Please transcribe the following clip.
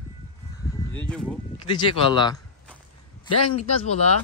Gidecek o. Gidecek vallahi. Ben gitmez bu la.